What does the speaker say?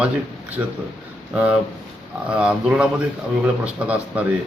सामाजिक क्षेत्र आंदोलनामध्ये वेगवेगळ्या प्रश्नात असणारे.